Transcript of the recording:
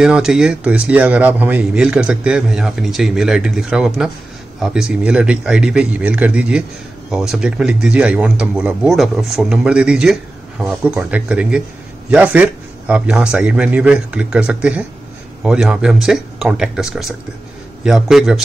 देना चाहिए, तो इसलिए अगर आप हमें ईमेल कर सकते हैं, मैं यहाँ पे नीचे ईमेल आईडी लिख रहा हूँ अपना, आप इस ईमेल आईडी पे ईमेल कर दीजिए और सब्जेक्ट में लिख दीजिए I want tambola board, आप फ़ोन नंबर दे दीजिए, हम आपको कांटेक्ट करेंगे। या फिर आप यहाँ साइड मेन्यू पे क्लिक कर सकते हैं और यहाँ पे हमसे कॉन्टैक्ट कर सकते हैं। या आपको एक वेबसाइट।